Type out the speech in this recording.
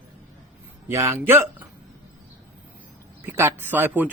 อย่างเยอะ พิกัดซอยพูน